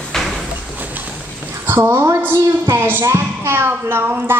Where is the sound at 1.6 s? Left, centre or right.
Right.